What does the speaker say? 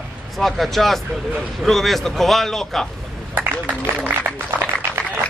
Svaka čast. Drugo mesto Koval Loka.